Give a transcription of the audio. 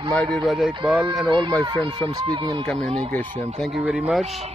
My dear Raja Iqbal and all my friends from Speaking and Communication. Thank you very much.